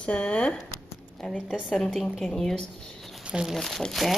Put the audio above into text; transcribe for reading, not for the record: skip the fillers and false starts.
A little something can use on your project.